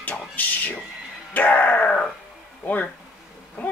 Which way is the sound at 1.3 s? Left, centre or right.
Left.